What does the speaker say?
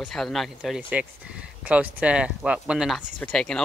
Was held in 1936, close to, well, when the Nazis were taking